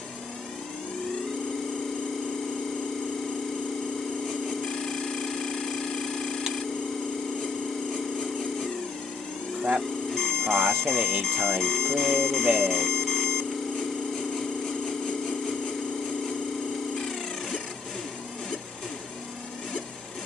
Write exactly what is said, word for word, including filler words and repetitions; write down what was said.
Crap. Oh, that's gonna eat time pretty bad.